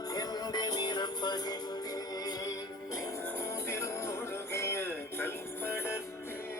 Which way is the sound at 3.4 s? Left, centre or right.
Left.